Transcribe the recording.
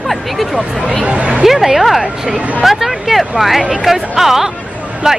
Quite bigger drops, I think. Yeah, they are actually. But I don't get right. It goes up like